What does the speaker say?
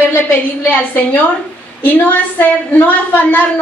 Pedirle al Señor y no afanarnos.